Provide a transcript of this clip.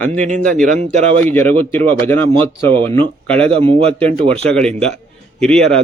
ಅಂದಿನಿಂದ ನಿರಂತರವಾಗಿ ಜರುಗುತ್ತಿರುವ ಭಜನಾ ಮಹೋತ್ಸವವನ್ನು ಕಳೆದ 38 ವರ್ಷಗಳಿಂದ ಹಿರಿಯರಾದ.